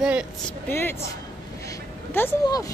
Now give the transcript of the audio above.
It's boots. There's a lot of